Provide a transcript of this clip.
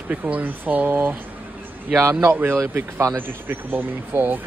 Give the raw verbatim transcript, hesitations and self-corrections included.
Despicable Me four. Yeah, I'm not really a big fan of Despicable Me four.